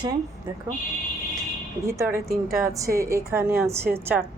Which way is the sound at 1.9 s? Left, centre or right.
Centre.